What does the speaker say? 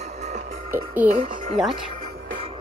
It is not.